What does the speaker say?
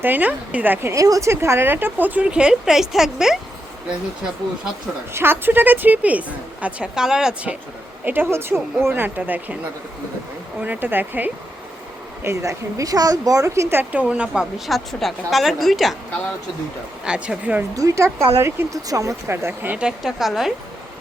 তাই না? এই দেখেন, এই হচ্ছে ঘাড়াটা, প্রচুর ঘের। প্রাইস থাকবে? প্রাইস হচ্ছে আপু 700 টাকা। 700 টাকা থ্রি পিস। হ্যাঁ। আচ্ছা, কালার আছে। 700 টাকা। এটা হচ্ছে ওড়নাটা দেখেন। ওড়নাটা খুলে দেখাই। ওড়নাটা দেখাই। এই যে দেখেন, বিশাল বড় কিন্তু একটা ওড়না পাবেন 700 টাকা। কালার দুইটা? কালার হচ্ছে দুইটা। আচ্ছা ভিউয়ার্স, দুইটা কালারই কিন্তু চমৎকার। দেখেন, এটা একটা কালার।